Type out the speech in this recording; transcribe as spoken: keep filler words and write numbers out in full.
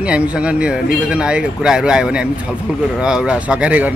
हामीसँग निवेदन आएको कुराहरू आयो भने हामी छलफल गरेर एउटा सहकार्य गर्ने।